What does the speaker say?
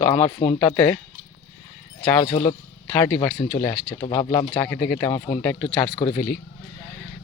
তো আমার ফোনটাতে চার্জ হলো 30% চলে আসছে। তো ভাবলাম চা খেতে খেতে আমার ফোনটা একটু চার্জ করে ফেলি।